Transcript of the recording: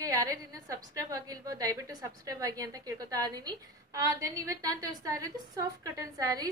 ಯಾರ್ಯಾರು ಇನ್ನೂ ಸಬ್ಸ್ಕ್ರೈಬ್ ಆಗಿಲ್ವೋ ದಯವಿಟ್ಟು ಸಬ್ಸ್ಕ್ರೈಬ್ ಆಗಿ ಅಂತ ಕೇಳ್ಕೊತಾ ಇದ್ದೀನಿ. Then ಇವತ್ತು ನಾನು ತೋರಿಸ್ತಾ ಇರೋದು ಸಾಫ್ಟ್ ಕಾಟನ್ ಸ್ಯಾರೀಸ್.